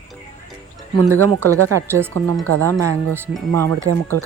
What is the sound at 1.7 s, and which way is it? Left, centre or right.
Speech, centre.